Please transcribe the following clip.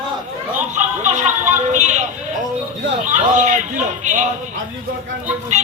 অসত্য সংবাদ দিয়ে মানুষের মনকে।